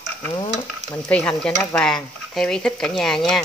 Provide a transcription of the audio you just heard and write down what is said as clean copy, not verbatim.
Mình phi hành cho nó vàng theo ý thích cả nhà nha.